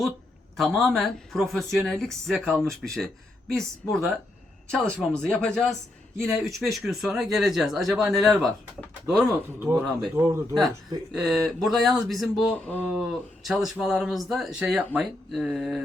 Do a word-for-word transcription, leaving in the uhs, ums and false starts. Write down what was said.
Bu tamamen profesyonellik size kalmış bir şey. Biz burada çalışmamızı yapacağız. Yine üç beş gün sonra geleceğiz. Acaba neler var? Doğru mu Doğru, Burhan Bey? Doğrudur, doğrudur. Heh, e, burada yalnız bizim bu e, çalışmalarımızda şey yapmayın. E,